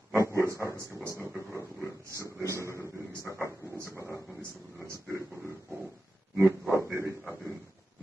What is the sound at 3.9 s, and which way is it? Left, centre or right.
Speech, right.